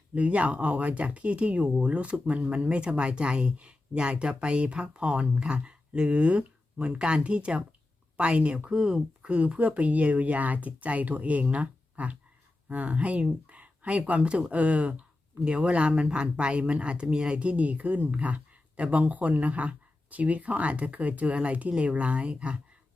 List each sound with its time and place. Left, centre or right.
0.1 s speech: right